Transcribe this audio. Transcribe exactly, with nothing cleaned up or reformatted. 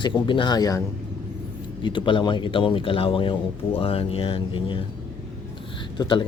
Kasi kung binahayan, dito pa lang makikita mo may kalawang yung upuan, yan, ganyan. Ito talaga.